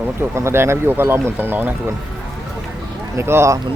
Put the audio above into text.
ผมจบการแสดงนะพี่โยก็รอหมุนส่งน้องนะทุกคน อันนี้ก็